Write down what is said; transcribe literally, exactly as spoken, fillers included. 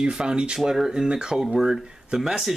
You found each letter in the code word. The message.